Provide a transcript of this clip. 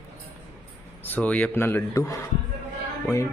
सो ये अपना लड्डू वहीं।